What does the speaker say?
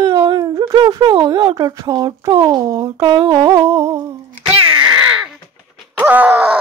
这就是我要的程度，对哦。